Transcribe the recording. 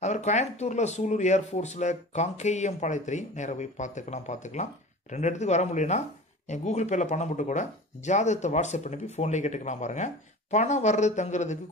அவர் கோயம்புத்தூரில் சூலூர் ஏர்ஃபோர்ஸில் காங்கேயம் பாளையத்திலையும் நேராக போய் பார்த்துக்கலாம். ரெண்டு இடத்துக்கு வர முடியலன்னா என் கூகுள் பேரில் பணம் போட்டு கூட ஜாதகத்தை வாட்ஸ்அப் அனுப்பி ஃபோன்லேயே கேட்டுக்கலாம் பாருங்கள். பணம் வர்றது தங்குறதுக்கு.